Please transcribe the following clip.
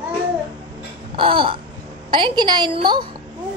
Ah, ayun, kinain mo?